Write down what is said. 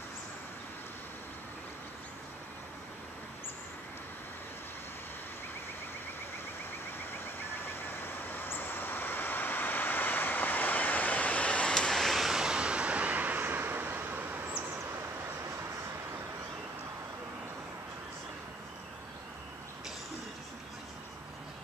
(no speech)